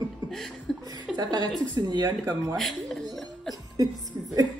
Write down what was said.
Ça paraît-tu que c'est une lionne comme moi? Excusez.